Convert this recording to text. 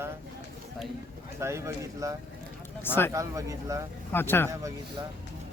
साई बघितला, महाकाल बघितला. बघितला.